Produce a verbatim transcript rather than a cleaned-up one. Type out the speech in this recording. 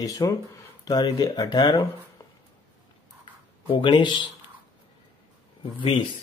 દઈશું. તો આ રીતે અઢાર, ઓગણીસ, વીસ.